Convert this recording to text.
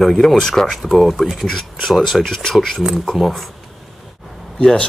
You don't want to scratch the board, but you can just, so let's say, just touch them and they'll come off. Yeah, so.